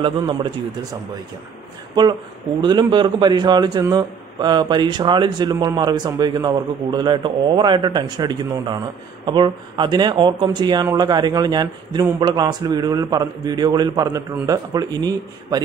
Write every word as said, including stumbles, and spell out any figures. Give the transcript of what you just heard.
പലതും നമ്മുടെ ജീവിതത്തിൽ സംഭവിക്കാം. അപ്പോൾ കൂടുതലും പേർക്ക് പരീക്ഷ ഹാളിൽ ചെന്ന് പരീക്ഷ ഹാളിൽ ചെല്ലുമ്പോൾ മറവി സംഭവിക്കുന്ന അവർക്ക് കൂടുതലായിട്ട് ഓവറായിട്ട് ടെൻഷൻ അടിക്കുന്നതുകൊണ്ടാണ്. അപ്പോൾ അതിനെ ഓവർകം ചെയ്യാനുള്ള കാര്യങ്ങൾ ഞാൻ ഇതിനു മുമ്പുള്ള ക്ലാസ്സിൽ വീഡിയോകളിൽ പറഞ്ഞ വീഡിയോകളിൽ പറഞ്ഞിട്ടുണ്ട്. അപ്പോൾ ഇനി പരീ